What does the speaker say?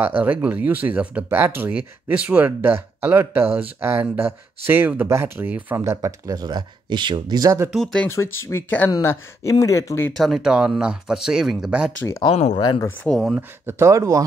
regular usage of the battery, this would alert us and save the battery from that particular issue. These are the two things which we can immediately turn it on for saving the battery on our Android phone. The third one